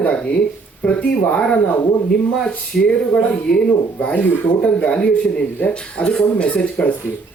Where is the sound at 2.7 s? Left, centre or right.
Centre.